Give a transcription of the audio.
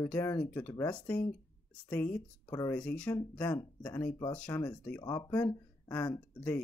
Returning to the resting state polarization, then the Na plus channels, they open and they